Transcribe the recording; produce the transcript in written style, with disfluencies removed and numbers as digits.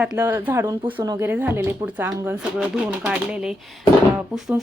त्यातलं झाडून पुसून वगैरे झालेले, पुढचं अंगण सगळं धुवून काढलेले, पुसून.